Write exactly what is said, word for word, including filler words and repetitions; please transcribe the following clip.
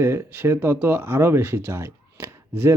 সে তত আরও বেশি চায়। যে।